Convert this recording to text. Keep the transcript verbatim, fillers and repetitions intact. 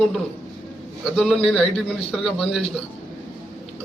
ఉంటున్నారు. గతంలో నేను IT మినిస్టర్గా పనిచేసిన.